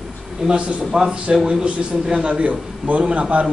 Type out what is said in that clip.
Είμαστε στο path σε Windows System 32. Μπορούμε να πάρουμε.